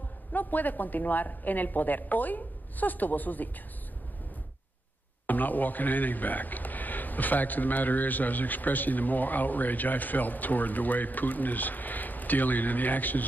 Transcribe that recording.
No puede continuar en el poder. Hoy sostuvo sus dichos. I'm not walking anything back. The fact of the matter is, I was expressing the more outrage I felt toward the way Putin is dealing and the actions.